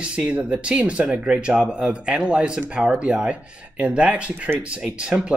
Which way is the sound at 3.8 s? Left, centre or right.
Right.